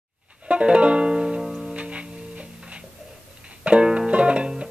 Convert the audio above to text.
(no speech)